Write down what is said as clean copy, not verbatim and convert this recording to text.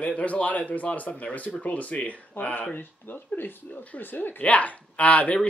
There's a lot of stuff in there. It was super cool to see. Oh, that's pretty sick. Yeah, they